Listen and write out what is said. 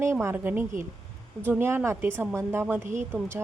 मार्ग निघेल. जुन्या नातेसंबंधामध्येही तुमच्या.